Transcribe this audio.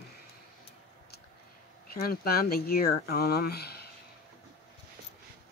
Trying to find the year on them.